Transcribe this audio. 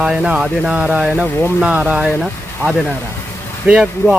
Adinarayana, Om Narayana Adinarayana. Priya Guru.